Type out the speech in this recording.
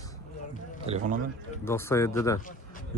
Telefon nomer? 97'dan.